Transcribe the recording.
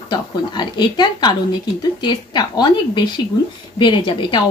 তখন। আর এটার কারণে কিন্তু টেস্টটা অনেক বেশি গুণ বেড়ে যাবে। এটা।